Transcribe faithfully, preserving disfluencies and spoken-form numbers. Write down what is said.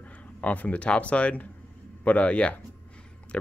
um, from the top side. But uh, yeah.